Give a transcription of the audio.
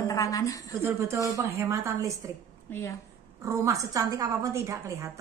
Penerangan. Betul-betul penghematan listrik. Iya. Rumah secantik apapun tidak kelihatan.